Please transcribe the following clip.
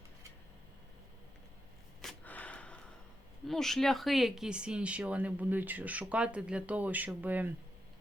Ну, шляхи якісь інші вони будуть шукати для того, щоб.